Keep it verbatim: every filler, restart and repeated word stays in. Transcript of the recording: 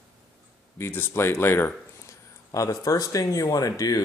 be displayed later. Uh, the first thing you want to do